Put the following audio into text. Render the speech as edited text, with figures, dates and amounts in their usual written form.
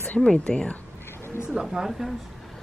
Him right there. This is a podcast?